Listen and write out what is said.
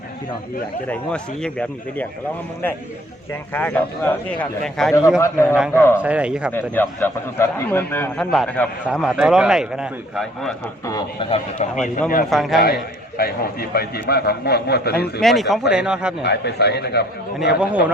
พี่น้องที่อยากจะได้งัวสีแบบนี้ไปเลี้ยงก็ลองมาเบิ่งได้ แข้งขาก็ถือว่าโอเคครับ แข้งขาดีอยู่ เนื้อหนังก็ใช้ได้อยู่ครับตัวนี้ เน้นย้ำจากปศุสัตว์อีกเรื่องหนึ่ง 15,000 บาท นะครับ สามารถต่อรองได้พะนะ ซื้อขายงัวทุกตัวนะครับ จะต้อง เอาไว้มาเบิ่งฟังทางนี้ ไอ้โหที่ไปที่มาของงัว งัวตัวนี้ อันแม่นี่ของผู้ใดเนาะครับเนี่ย ขายไปไสนะครับ อันนี้ก็บ่ฮู้เนาะ